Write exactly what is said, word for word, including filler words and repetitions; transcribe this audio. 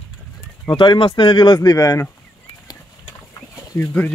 No tady jste nevylezli ven. Ty brďo.